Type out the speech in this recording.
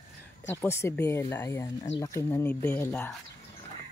Tapos si Bella, ayan. Ang laki na ni Bella.